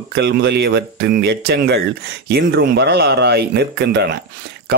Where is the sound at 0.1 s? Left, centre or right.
Right.